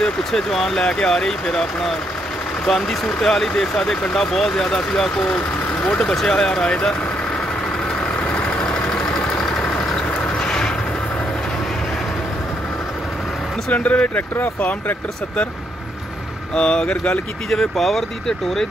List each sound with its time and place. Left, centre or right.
0.0 s speech: centre
8.6 s vehicle: centre
13.7 s speech: left
16.5 s speech: centre
17.5 s speech: centre